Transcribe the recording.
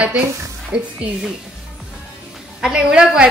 I think it's easy. అట్లా కూడా.